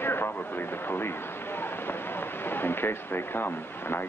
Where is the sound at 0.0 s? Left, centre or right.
Left.